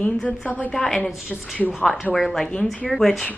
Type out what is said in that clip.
And stuff like that, and it's just too hot to wear leggings here, which